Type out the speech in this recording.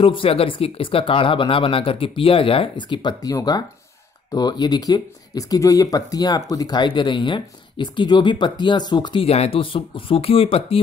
रूप से अगर इसका काढ़ा बना बना करके पिया जाए इसकी पत्तियों का, तो ये देखिए इसकी जो ये पत्तियां आपको दिखाई दे रही हैं, इसकी जो भी पत्तियां सूखती जाएं तो सूखी हुई पत्ती।